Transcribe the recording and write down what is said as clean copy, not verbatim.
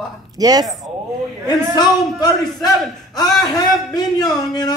Yes. Oh, yeah. In Psalm 37, I have been young and